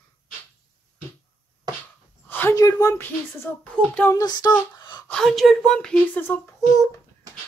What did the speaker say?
101 pieces of poop down the stall. 101 pieces of poop.